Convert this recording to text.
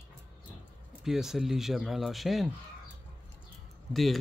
Pièce اللي جا مع la chaîne.